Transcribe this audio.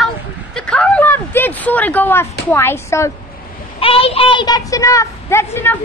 The car alarm did sort of go off twice, so hey, that's enough. That's enough.